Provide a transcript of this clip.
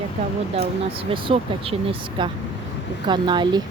Яка вода у нас, висока чи низька у каналі.